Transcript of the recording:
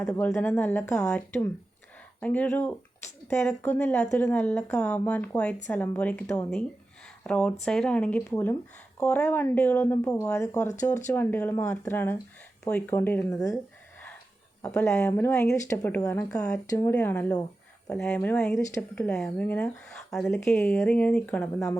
അതുപോലെ തന്നെ നല്ല കാറ്റും ഭയങ്കര ഒരു തിരക്കൊന്നുമില്ലാത്തൊരു നല്ല calm and quiet സ്ഥലം പോലെ എനിക്ക് തോന്നി. റോഡ് സൈഡാണെങ്കിൽ പോലും കുറേ വണ്ടികളൊന്നും പോവാതെ കുറച്ച് കുറച്ച് വണ്ടികൾ മാത്രമാണ് പോയിക്കൊണ്ടിരുന്നത്. അപ്പോൾ ലയാമിന് ഭയങ്കര ഇഷ്ടപ്പെട്ടു, കാരണം കാറ്റും കൂടിയാണല്ലോ. അപ്പോൾ ലയാമിന് ഭയങ്കര ഇഷ്ടപ്പെട്ടു. ലയാമ ഇങ്ങനെ അതിൽ കയറി ഇങ്ങനെ നിൽക്കുകയാണ്. അപ്പോൾ.